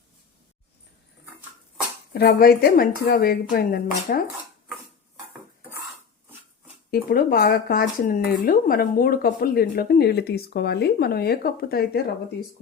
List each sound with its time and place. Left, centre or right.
2.1 s speech: left
6.9 s speech: left